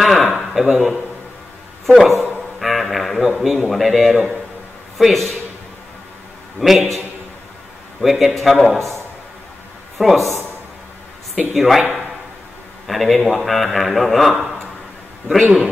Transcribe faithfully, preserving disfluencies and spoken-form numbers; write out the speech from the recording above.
ไปเบิ่ง food อาหารลูกมีหมวดใดๆลูก fish meat vegetables fruits sticky rice อันนี้เป็นหมวดอาหารเนาะเนาะ drink.